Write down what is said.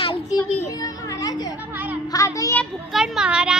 भी है। हाँ तो ये भुक्कड़ महाराज।